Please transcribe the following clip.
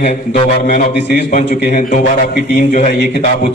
हैं, दो बार man of the series बन चुके हैं, दो बार आपकी टीम जो है ये खिताब।